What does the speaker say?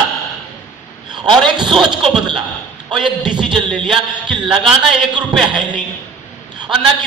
और एक सोच को बदला और एक डिसीजन ले लिया कि लगाना 1 रुपये है नहीं और ना।